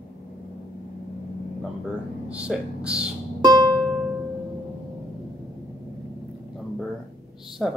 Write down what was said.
Number 6. Number 7.